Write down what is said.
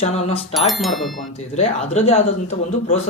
ಚಾನಲ್ನ ಸ್ಟಾರ್ಟ್ ಮಾಡಬೇಕು ಅಂತಿದ್ರೆ ಅದರದೇ ಆದಂಥ ಒಂದು ಪ್ರೋಸೆಸ್.